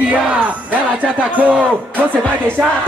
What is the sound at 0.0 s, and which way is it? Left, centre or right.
Music, centre.